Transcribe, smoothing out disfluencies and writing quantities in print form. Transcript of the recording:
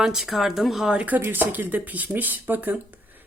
Çıkardım. Harika bir şekilde pişmiş. Bakın.